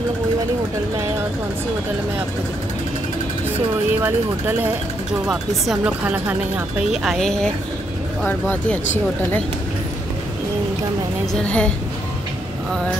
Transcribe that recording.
हम लोग वही वाली होटल में आए और कौन सी होटल में आपको दिखा। सो ये वाली होटल है जो वापस से हम लोग खाना खाने यहाँ पे ही आए हैं और बहुत ही अच्छी होटल है। ये इनका मैनेजर है और।